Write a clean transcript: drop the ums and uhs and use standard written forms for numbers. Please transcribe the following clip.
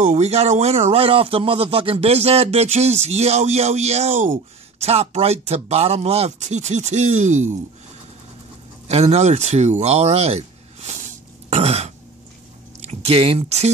We got a winner right off the motherfucking BizAd, bitches. Yo, yo, yo. Top right to bottom left. 2, 2, 2. And another 2. All right. Game 2.